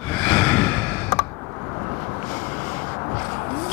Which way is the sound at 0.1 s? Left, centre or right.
Centre.